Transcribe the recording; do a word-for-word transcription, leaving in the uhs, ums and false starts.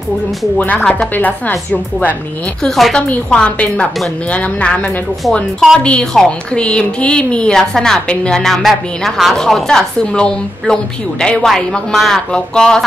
พูชมพูนะคะจะเป็นลักษณะชมพูแบบนี้คือเขาจะมีความเป็นแบบเหมือนเนื้อน้ำๆแบบนี้ทุกคนข้อดีของครีมที่มีลักษณะเป็นเนื้อน้ำแบบนี้นะคะเขาจะซึมลงลงผิวได้ไวมากๆแล้วก็